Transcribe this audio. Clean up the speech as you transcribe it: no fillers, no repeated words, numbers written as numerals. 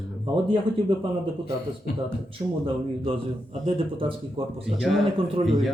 А от я хотів би пана депутата спитати, чому дав Львів дозвіл? А де депутатський корпус? А чому не контролює?